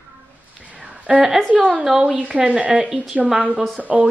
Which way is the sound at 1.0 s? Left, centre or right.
Right.